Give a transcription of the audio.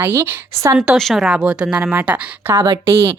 సంతోషం రాబోతుందన్నమాట. కాబట్టి.